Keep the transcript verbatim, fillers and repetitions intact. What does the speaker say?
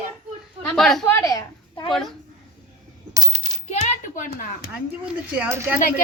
நம்ம போடு. போடு. கேட்டு போடணும். அஞ்சு வந்துச்சு அவர் கேட்ட.